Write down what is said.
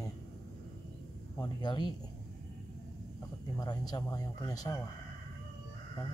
Mau digali takut dimarahin sama yang punya sawah. Kan.